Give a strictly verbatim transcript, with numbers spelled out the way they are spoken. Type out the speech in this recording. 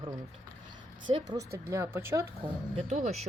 Ґрунт. Це просто для початку, для того, щоб.